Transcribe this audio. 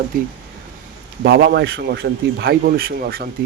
বাবা মায়ের সঙ্গে অশান্তি, ভাই বোনের সঙ্গে অশান্তি।